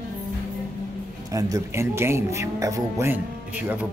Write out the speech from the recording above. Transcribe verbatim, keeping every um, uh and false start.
And the end game, if you ever win, if you ever